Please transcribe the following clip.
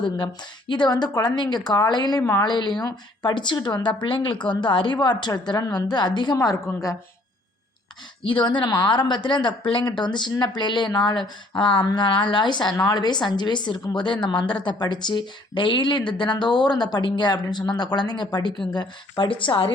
இதை வந்து குழந்தைங்க காலையிலையும் மாலையிலையும் படிச்சுக்கிட்டு வந்தால் பிள்ளைங்களுக்கு வந்து அறிவாற்றல் திறன் வந்து அதிகமாக இருக்குங்க. இது வந்து நம்ம ஆரம்பத்தில் இந்த பிள்ளைங்கிட்ட வந்து சின்ன பிள்ளையிலே 4 வயசு 5 வயசு இருக்கும்போதே இந்த மந்திரத்தை படித்து டெய்லி இந்த தினந்தோறும் இந்த படிங்க அப்படின்னு சொன்னால் அந்த குழந்தைங்க படிக்குங்க. படித்து.